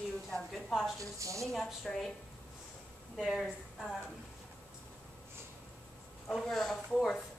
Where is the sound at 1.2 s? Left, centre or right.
Right.